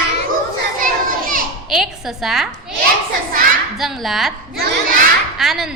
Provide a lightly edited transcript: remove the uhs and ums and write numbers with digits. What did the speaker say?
एक ससा जंगलात आनंद.